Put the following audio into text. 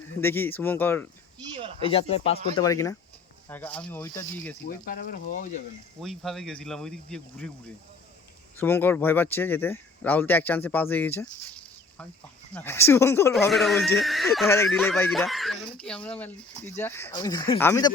দেখি শুভঙ্কর এই যাত্রায় পাস করতে পারে কিনা। আমি ওইটা দিয়ে গেছিলাম, ওই পার আবার হওয়াও যাবে না। ওইভাবে গেছিলাম, ওই দিক দিয়ে ঘুরে ঘুরে। শুভঙ্কর ভয় পাচ্ছে যেতে। রাহুল তো এক চান্সে পাস হয়ে গেছে। আমি পারবো না। শুভঙ্কর ভাবে না বলছে, দেখা যাক ডিলে পাই কিনা। এখন কি আমরা তুই যা, আমি তো।